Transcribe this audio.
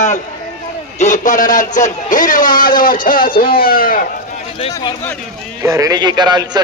दिलपानांचं निर्वाद वर्चस्व, घरणिकीकरांचं.